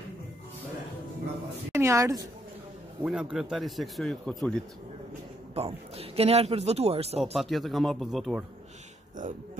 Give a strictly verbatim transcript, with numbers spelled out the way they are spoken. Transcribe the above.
Keni ardhur? Unë jam kryetari i seksionit Koculit. Po. Keni ardhur për të votuar sot? Po, patjetër kam ardhur për të votuar.